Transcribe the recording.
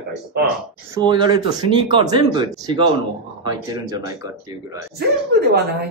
たりとか。そう言われるとスニーカー全部違うのを履いてるんじゃないかっていうぐらい。全部ではない。